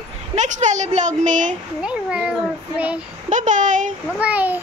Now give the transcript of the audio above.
Next वाले blog में। Bye bye. Bye bye.